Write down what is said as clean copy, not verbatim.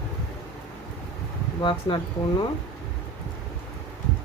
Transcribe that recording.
Box not போடணும்.